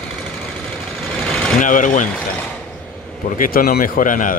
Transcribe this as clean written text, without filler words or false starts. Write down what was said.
Una vergüenza, porque esto no mejora nada.